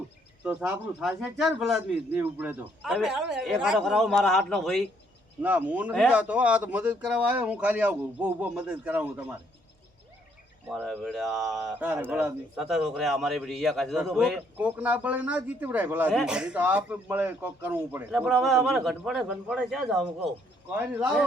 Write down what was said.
તો સાપરું થાશે ચાર ભલા આદમી નહીં ઉપડે તો. તમે એક આટો કરાવો મારા હાથનો ભાઈ. ના, હું નથી જાતો, આ તો મદદ કરાવવા આવ્યો હું, ખાલી આવું ઊભો ઊભો મદદ કરાવું તમારે. મારા બેડા. તારે ભલા આદમી. સતત છોકરે અમારે બેડી ઈયા કાઢી તો ભાઈ. કોક ના બળે ના જીતવરાય ભલા આદમી, એ તો આપ મળે કોક કરવું પડે. એટલે પણ હવે અમારે ઘટપડે ઘટપડે ક્યાં જાવ કહું? કોઈ નહીં, લાવો.